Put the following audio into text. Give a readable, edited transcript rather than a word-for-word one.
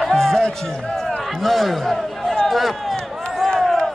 10, 9, 8.